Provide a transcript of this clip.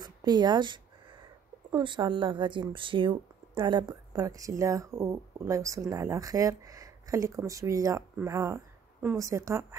في ال péage، وان شاء الله غادي نمشيو على بركة الله والله يوصلنا على خير. خليكم شوية مع الموسيقى.